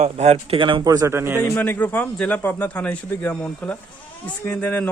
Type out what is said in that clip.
ভাইয়ের ঠিকানা এবং পরিচয়টা নিয়ে নিই। ইমরান এগ্রো ফার্ম, জেলা পাবনা, থানা ঈশ্বরদী, গ্রাম মনখোলা। স্ক্রিন দেনের।